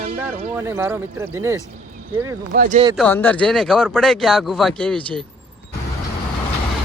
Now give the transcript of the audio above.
અંદર હું અને મારો મિત્ર દિનેશ. કેવી ગુફા છે તો અંદર જઈને ખબર પડે કે આ ગુફા કેવી છે.